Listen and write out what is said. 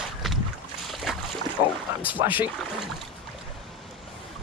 Oh, I'm splashing.